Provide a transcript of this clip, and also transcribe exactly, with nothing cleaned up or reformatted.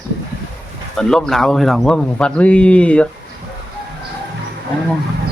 มันลมหนาวพี่น้องว่ามันพัดวิ่งอยู่ อ๋อ